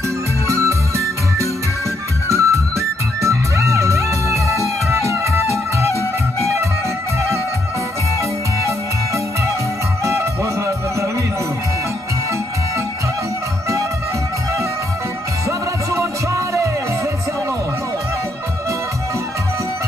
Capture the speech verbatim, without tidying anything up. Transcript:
Pozdrav za televiziju. Za braću Lončare, specijalno.